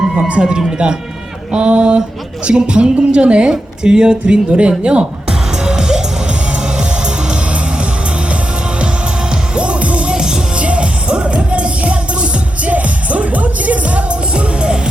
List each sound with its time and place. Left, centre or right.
0.3 s speech: right
5.6 s music: centre
9.6 s music: right
10.6 s music: right